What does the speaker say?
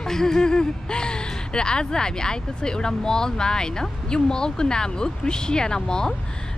र आज हामी आएको छौँ एउटा मलमा हैन। यो मलको नाम हो क्रिस्टियाना मल।